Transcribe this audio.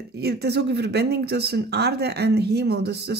Het is ook een verbinding tussen aarde en hemel. Dus